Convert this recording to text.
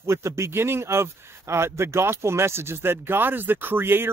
With the beginning of the gospel message is that God is the creator.